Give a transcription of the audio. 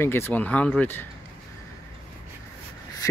Think it's 150.